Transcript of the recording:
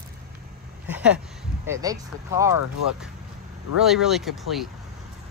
It makes the car look really, really complete.